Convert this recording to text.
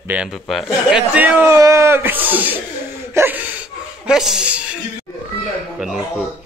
Bem pa. Ka chiu. Kanu khu.